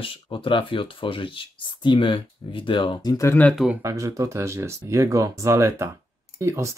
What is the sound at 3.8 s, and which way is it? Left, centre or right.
Speech, right.